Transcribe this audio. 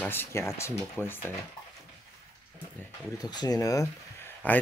맛있게 아침 먹고 있어요. 네, 우리 덕순이는.